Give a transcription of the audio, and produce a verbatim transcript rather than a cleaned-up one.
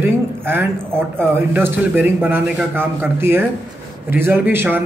And industrial bearing बनाने का काम करती है। रिजल्ट भी शानदार।